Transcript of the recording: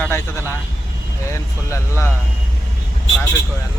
Start ಆಯ್ತದಲ್ಲ, ಏನು full ಎಲ್ಲ traffic ಎಲ್ಲ.